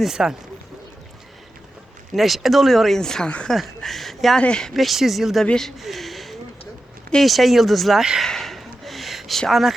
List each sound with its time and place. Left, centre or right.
0.0 s speech: centre
2.1 s speech: centre
4.4 s speech: centre
4.7 s speech: centre
5.8 s a sound: centre
7.2 s speech: centre
8.2 s gasp: centre
9.5 s speech: centre